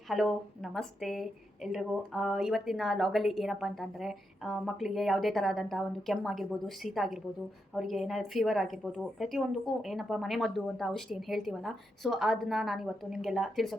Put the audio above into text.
Hello, ನಮಸ್ತೆ ಎಲ್ರಿಗೂ. ಇವತ್ತಿನ ಲಾಗಲ್ಲಿ ಏನಪ್ಪ ಅಂತಂದರೆ, ಮಕ್ಕಳಿಗೆ ಯಾವುದೇ ಥರ ಆದಂಥ ಒಂದು ಕೆಮ್ಮಾಗಿರ್ಬೋದು, ಶೀತ ಆಗಿರ್ಬೋದು, ಅವರಿಗೆ ಏನಾದ್ರು ಫೀವರ್ ಆಗಿರ್ಬೋದು, ಪ್ರತಿಯೊಂದಕ್ಕೂ ಏನಪ್ಪ ಮನೆಮದ್ದು ಅಂತ ಔಷಧಿ ಏನು ಹೇಳ್ತೀವಲ್ಲ, ಸೊ ಅದನ್ನು ನಾನಿವತ್ತು ನಿಮಗೆಲ್ಲ ತಿಳಿಸೋಕೆ.